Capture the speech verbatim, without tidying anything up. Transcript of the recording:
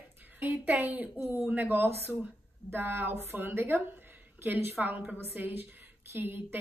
E tem o negócio da alfândega, que eles falam pra vocês que tem.